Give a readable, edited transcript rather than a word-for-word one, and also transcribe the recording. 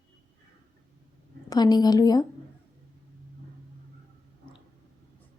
पाणी घालूया.